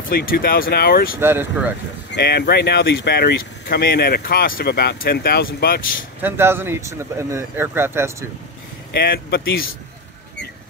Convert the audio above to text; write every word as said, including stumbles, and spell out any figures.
Roughly two thousand hours? That is correct, yes. And right now these batteries come in at a cost of about ten thousand bucks. ten thousand each, and the, and the aircraft has two. And but these